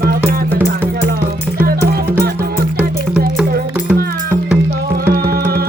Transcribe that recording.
จะตูมก็ตูมจะเด็ดใส่ตุ่มมังกร